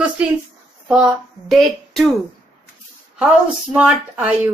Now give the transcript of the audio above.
Questions for day 2. How smart are you?